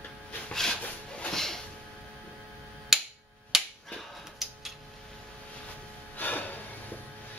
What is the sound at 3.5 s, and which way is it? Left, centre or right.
Finger snapping, centre.